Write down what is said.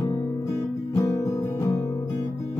(no speech)